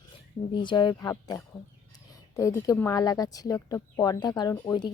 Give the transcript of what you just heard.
বিজয়ের ভাব দেখো। তো এদিকে মা লাগাচ্ছিল একটা পর্দা, কারণ ওই দিক।